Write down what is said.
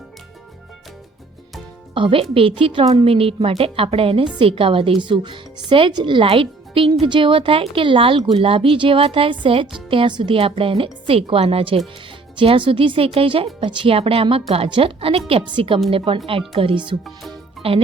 હવે 2થી 3 મિનિટ માટે આપણે એને શેકાવા દઈશું. સહેજ લાઇટ પિંક જેવો થાય કે લાલ ગુલાબી જેવા થાય સહેજ, ત્યાં સુધી આપણે એને શેકવાના છે. જ્યાં સુધી શેકાઈ જાય પછી આપણે આમાં ગાજર અને કેપ્સિકમને પણ એડ કરીશું. એને.